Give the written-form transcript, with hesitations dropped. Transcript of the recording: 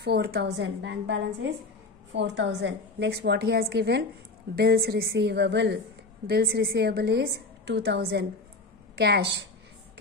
4,000. Bank balance is 4,000. Next, what he has given? Bills receivable. Bills receivable is 2,000. Cash.